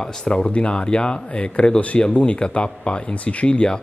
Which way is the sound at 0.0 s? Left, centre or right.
Centre.